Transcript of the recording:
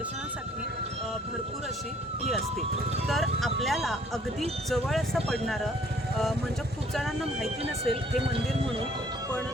दर्शनासाठी भरपूर अशी ही असते. तर आपल्याला अगदी जवळ असं पडणारं, म्हणजे खूप जणांना माहिती नसेल हे मंदिर म्हणून, पण.